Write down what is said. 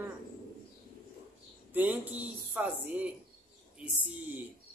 Tem que fazer esse.